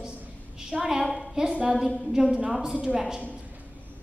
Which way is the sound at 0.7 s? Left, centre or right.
Centre.